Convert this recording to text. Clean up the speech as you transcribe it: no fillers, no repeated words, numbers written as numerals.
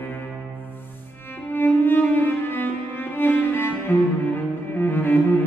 (no speech)